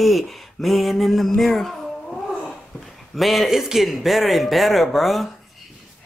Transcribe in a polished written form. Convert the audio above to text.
Man in the mirror. Man, it's getting better and better, bro.